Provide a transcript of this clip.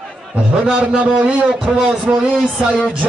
هنرنمایی و قوازمایی سید.